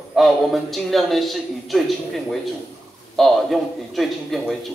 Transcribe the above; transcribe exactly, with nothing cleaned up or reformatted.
啊，我们尽量呢是以最轻便为主，啊，用以最轻便为主。